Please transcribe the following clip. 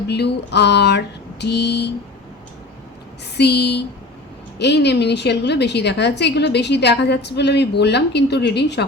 W, R, D, C, এই name ইনিশিয়ালগুলো বেশি দেখা যাচ্ছে। এগুলো বেশি দেখা যাচ্ছে বলে আমি বললাম, কিন্তু রিডিং।